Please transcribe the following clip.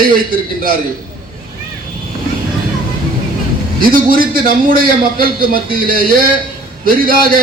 வைத்திருக்கின்றார்கள். இது குறித்து நம்முடைய மக்களுக்கு மத்தியிலேயே பெரிதாக.